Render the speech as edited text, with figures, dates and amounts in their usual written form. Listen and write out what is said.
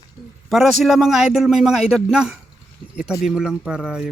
Para sila mga idol may mga edad na. Itabi mo lang para.